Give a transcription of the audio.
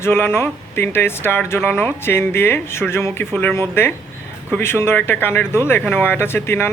ঝোলানো, তিনটা স্টার ঝোলানো চেইন দিয়ে সূর্যমুখী ফুলের মধ্যে। খুবই সুন্দর একটা কানের দুল। এখানে ওয়েট আছে 3 আনা।